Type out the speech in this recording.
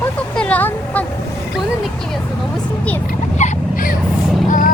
콘서트를 한 판 보는 느낌이었어. 너무 신기했어.